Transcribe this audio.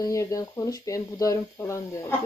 Yerden konuş ben budarım falan derdi.